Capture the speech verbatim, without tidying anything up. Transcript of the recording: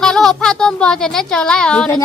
Cái lô pha tôm bò thì nó trở lại ở.